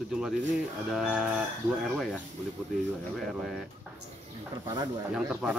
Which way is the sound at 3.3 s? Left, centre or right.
Centre.